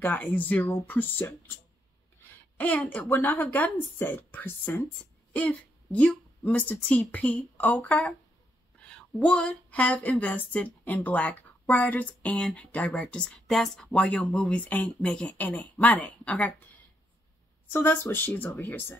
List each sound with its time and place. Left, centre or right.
0.0 s a woman's voice: left
2.5 s a woman's voice: centre
17.7 s a woman's voice: left